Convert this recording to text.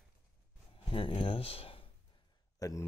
Here is a